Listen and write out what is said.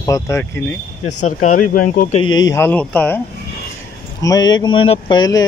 पाता है कि नहीं। ये सरकारी बैंकों के यही हाल होता है। मैं एक महीना पहले।